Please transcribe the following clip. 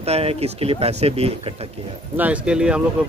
है कि इसके लिए पैसे भी इकट्ठा किए हैं ना, इसके लिए हम लोग।